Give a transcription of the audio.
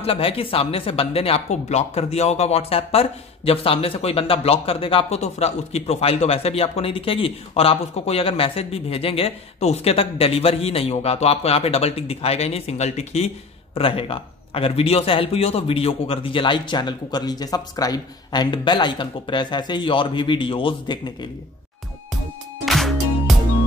मतलब है कि सामने से बंदे ने आपको ब्लॉक कर दिया होगा व्हाट्सएप पर। जब सामने से कोई बंदा ब्लॉक कर देगा आपको तो उसकी प्रोफाइल तो वैसे भी आपको नहीं दिखेगी और आप उसको कोई अगर मैसेज भी भेजेंगे तो उसके तक डिलीवर ही नहीं होगा। तो आपको यहाँ पे डबल टिक दिखाएगा ही नहीं, सिंगल टिक ही रहेगा। अगर वीडियो से हेल्प हुई हो तो वीडियो को कर दीजिए लाइक, चैनल को कर लीजिए subscribe and bell icon को प्रेस ऐसे ही और भी वीडियोस देखने के लिए।